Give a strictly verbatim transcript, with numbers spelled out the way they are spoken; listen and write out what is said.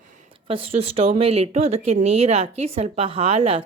First stove ಮೇಲಿಟ್ಟು ಅದಕ್ಕೆ ನೀರು ಹಾಕಿ, ಸ್ವಲ್ಪ ಹಾಲು ಹಾಕಿ.